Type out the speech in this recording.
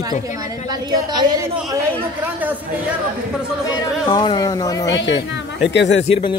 Hay unos grandes así de hierro, pero solo son tres. No, es que se sirven de